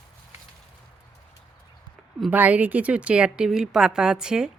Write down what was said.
বাইরে কিছু chair table পাতা আছে।